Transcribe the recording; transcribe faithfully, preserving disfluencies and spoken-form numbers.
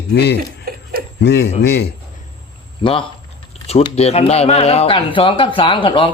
นี่ นี่นี่เนาะชุดเด็ดได้มาแล้ว กันสองกับสามขันออก